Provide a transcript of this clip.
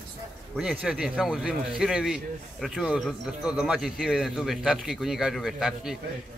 Kod njih sve samo u zimu sirevi, računalo su da su to domaći sirevi, da ne su veštački, kod njih kažu veštački.